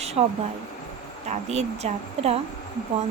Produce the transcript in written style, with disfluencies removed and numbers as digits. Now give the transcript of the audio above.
সবাই তাদের যাত্রা বন্ধ।